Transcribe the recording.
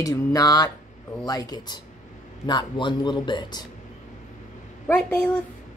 Do not like it. Not one little bit. Right, Bailiff?